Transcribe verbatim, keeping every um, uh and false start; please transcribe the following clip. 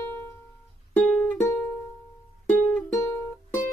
(no speech)